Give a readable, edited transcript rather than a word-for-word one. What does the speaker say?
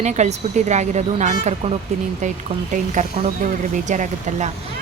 ಕಳಿಸ್ಬಿಟ್ಟಿದ್ರೆ ಆಗಿರೋದು, ನಾನು ಕರ್ಕೊಂಡು ಹೋಗ್ತೀನಿ ಅಂತ ಇಟ್ಕೊಂಬಿಟ್ಟೆ. ಇನ್ನು ಕರ್ಕೊಂಡು ಹೋಗದೆ ಹೋದರೆ ಬೇಜಾರಾಗುತ್ತಲ್ಲ.